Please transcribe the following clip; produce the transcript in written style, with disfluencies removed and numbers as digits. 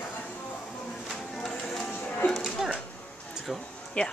All right. To go? Yeah.